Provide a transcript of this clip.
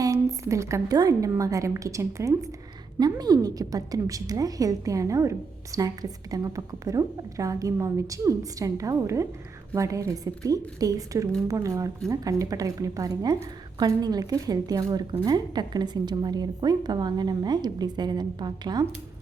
Friends, welcome to Annam Magaram kitchen. Friends, நம்ம இன்றைக்கி 10 நிமிஷத்தில் ஹெல்த்தியான ஒரு ஸ்நாக் ரெசிபி தாங்க பார்க்க போகிறோம். ராகி மாவு வச்சு இன்ஸ்டண்ட்டாக ஒரு வடை ரெசிபி. டேஸ்ட்டு ரொம்ப நல்லாயிருக்குங்க. கண்டிப்பாக ட்ரை பண்ணி பாருங்கள். குழந்தைங்களுக்கு ஹெல்த்தியாகவும் இருக்குங்க. டக்குன்னு செஞ்ச மாதிரி இருக்கும். இப்போ வாங்க நம்ம எப்படி செய்கிறதுன்னு பார்க்கலாம்.